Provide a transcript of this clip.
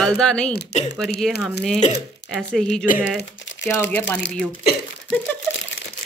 डालदा नहीं, पर ये हमने ऐसे ही जो है, क्या हो गया, पानी पियो।